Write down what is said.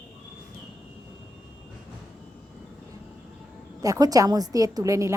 দেখো চামচ দিয়ে তুলে নিলাম।